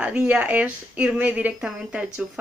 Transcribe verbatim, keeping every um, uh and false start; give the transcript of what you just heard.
Día es irme directamente al chufa.